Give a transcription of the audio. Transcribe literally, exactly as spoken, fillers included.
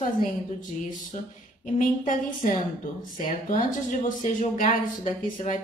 Fazendo disso e mentalizando, certo? Antes de você jogar isso daqui, você vai